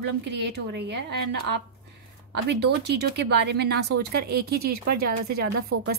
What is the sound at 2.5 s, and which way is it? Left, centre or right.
A woman's voice, right.